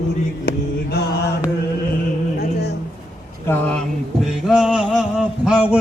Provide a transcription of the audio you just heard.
우리 그날을 깡패가.